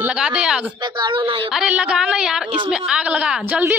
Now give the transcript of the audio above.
लगा दे आग। अरे लगाना यार, इसमें आग लगा, जल्दी।